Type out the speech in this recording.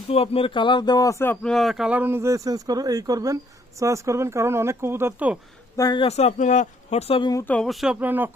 তো আপনার কালার দেওয়া আছে, আপনারা কালার অনুযায়ী চেঞ্জ এই করবেন, চয়েস করবেন, কারণ অনেক কবুতর তো দেখা গেছে। আপনারা হোয়াটসঅ্যাপ ইমোতে অবশ্যই আপনারা নক।